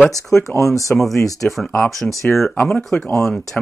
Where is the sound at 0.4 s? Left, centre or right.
Left.